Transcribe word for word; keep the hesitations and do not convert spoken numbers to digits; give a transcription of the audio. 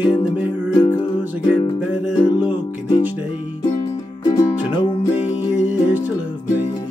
In the mirror 'cause I get better looking each day. To know me is to love me.